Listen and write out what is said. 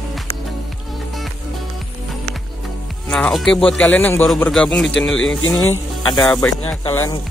Nah, oke, buat kalian yang baru bergabung di channel ini, ada baiknya kalian